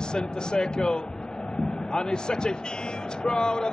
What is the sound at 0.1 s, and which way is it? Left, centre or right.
Speech, left.